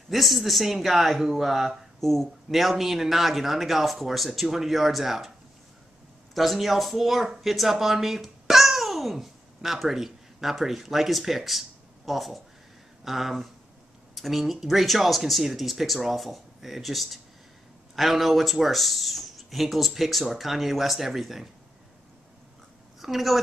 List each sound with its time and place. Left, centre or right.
0.1 s speech: centre
6.3 s a child's voice: centre
22.9 s a woman's voice: centre